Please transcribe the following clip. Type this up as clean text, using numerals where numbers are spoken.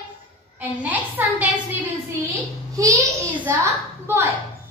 And next sentence we will see, he is a boy.